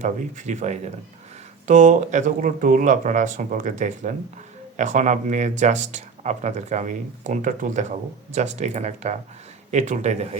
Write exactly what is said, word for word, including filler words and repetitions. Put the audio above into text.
সবই ফ্রি পেয়ে যাবেন। তো এতগুলো টুল আপনারা সম্পর্কে দেখলেন। এখন আপনি জাস্ট আপনাদেরকে আমি কোনটা টুল দেখাবো, জাস্ট এখানে একটা এই টুলটাই দেখাই।